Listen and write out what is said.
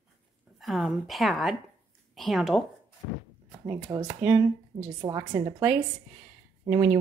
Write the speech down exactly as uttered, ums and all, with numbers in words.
um, pad handle, and it goes in and just locks into place. And then when you